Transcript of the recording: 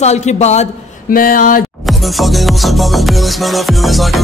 साल के बाद मैं आज I've been fucking hoes and popping pills, man, I feel it's like.